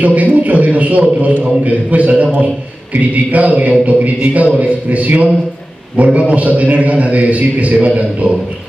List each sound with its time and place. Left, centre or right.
0.0 s a man's voice: right